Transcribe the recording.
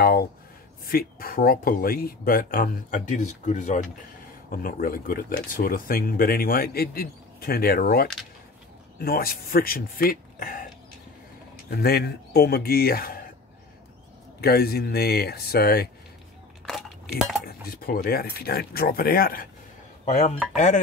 Fit properly, but I did as good as I'm not really good at that sort of thing, but anyway, it turned out all right. Nice friction fit. And then all my gear goes in there, so you just pull it out if you don't drop it out. I added